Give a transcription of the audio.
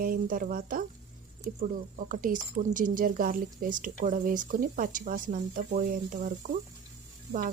అయిన తర్వాత ఇప్పుడు 1 tea spoon ginger garlic paste కూడా వేసుకుని పచ్చివాసన అంతా పోయేంత వరకు బాగా.